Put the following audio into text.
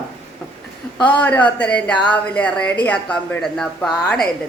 ഓരോരുത്തരെയും രാവിലെ റെഡിയാക്കാൻ വിടുന്ന പാടെന്റെ.